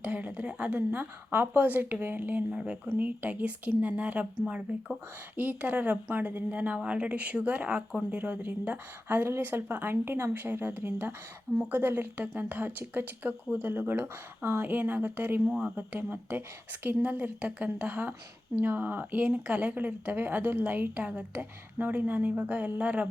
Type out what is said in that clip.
ಹೇಳಿದ್ರೆ ಅದನ್ನು ಆಪೋಸಿಟ್ ವೇಯಲ್ಲಿ ಏನು ಮಾಡಬೇಕು, ನೀಟಾಗಿ ಸ್ಕಿನ್ನನ್ನು ರಬ್ ಮಾಡಬೇಕು. ಈ ಥರ ರಬ್ ಮಾಡೋದ್ರಿಂದ ನಾವು ಆಲ್ರೆಡಿ ಶುಗರ್ ಹಾಕ್ಕೊಂಡಿರೋದ್ರಿಂದ ಅದರಲ್ಲಿ ಸ್ವಲ್ಪ ಅಂಟಿನ ಅಂಶ ಇರೋದ್ರಿಂದ ಮುಖದಲ್ಲಿರ್ತಕ್ಕಂತಹ ಚಿಕ್ಕ ಚಿಕ್ಕ ಕೂದಲುಗಳು ಏನಾಗುತ್ತೆ, ರಿಮೂವ್ ಆಗುತ್ತೆ. ಮತ್ತು ಸ್ಕಿನ್ನಲ್ಲಿರ್ತಕ್ಕಂತಹ ಏನು ಕಲೆಗಳಿರ್ತವೆ ಅದು ಲೈಟ್ ಆಗುತ್ತೆ. ನೋಡಿ, ನಾನಿವಾಗ ಎಲ್ಲ ರಬ್.